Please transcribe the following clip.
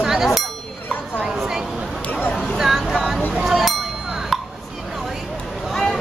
讚一聲。